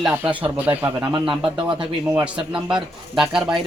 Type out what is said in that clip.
আপনারা সর্বদাই পাবেন। আমার নাম্বার দেওয়া থাকবে, imo WhatsApp number. ঢাকার বাইরে।